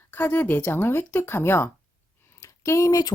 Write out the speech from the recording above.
카드 4장을 획득하며 게임의